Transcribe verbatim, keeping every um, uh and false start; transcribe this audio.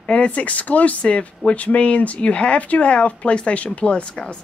And it's exclusive, which means you have to have PlayStation Plus, guys.